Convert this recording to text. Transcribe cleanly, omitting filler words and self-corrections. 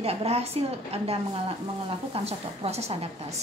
Tidak berhasil Anda melakukan suatu proses adaptasi.